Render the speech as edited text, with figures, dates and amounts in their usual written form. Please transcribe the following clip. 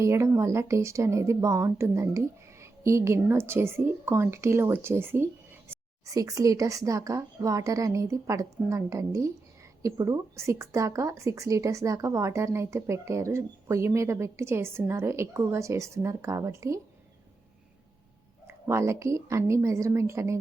వేయడం వల్ల టేస్ట్ అనేది బాగుంటుందండి. ఈ గిన్నె వచ్చేసి క్వాంటిటీలో వచ్చేసి 6 లీటర్స్ దాకా వాటర్ అనేది పడుతుందంటండి. ఇప్పుడు 6 లీటర్స్ దాకా వాటర్ని అయితే పెట్టారు. పొయ్యి మీద పెట్టి చేస్తున్నారు, ఎక్కువగా చేస్తున్నారు కాబట్టి వాళ్ళకి అన్ని మెజర్మెంట్లు అనేవి.